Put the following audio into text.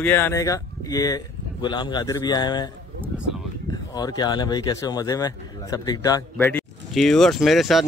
गया आने का। ये गुलाम कादिर भी आए हुए हैं। और क्या हाल है भाई, कैसे हो, मज़े में सब ठीक ठाक? बैठी जी व्यूअर्स, मेरे साथ।